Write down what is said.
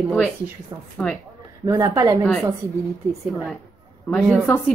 Moi aussi, je suis sensible. Mais on n'a pas la même sensibilité, c'est vrai. Moi, j'ai une sensibilité.